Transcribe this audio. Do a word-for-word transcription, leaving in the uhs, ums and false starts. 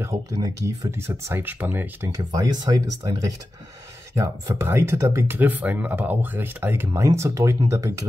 Hauptenergie für diese Zeitspanne. Ich denke, Weisheit ist ein recht, ja, verbreiteter Begriff, ein aber auch recht allgemein zu deutender Begriff.